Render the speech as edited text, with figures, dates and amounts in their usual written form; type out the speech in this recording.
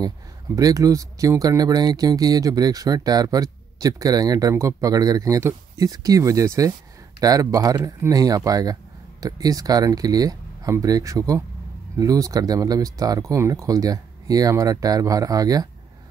Break loose क्यों करने पड़ेंगे? क्योंकि ये जो ब्रेक शू है टायर पर चिपके रहेंगे, ड्रम को पकड़ के रखेंगे, तो इसकी वजह से टायर बाहर नहीं आ पाएगा। तो इस कारण के लिए हम ब्रेक शू को लूज़ कर दिया, मतलब इस तार को हमने खोल दिया। ये हमारा टायर बाहर आ गया।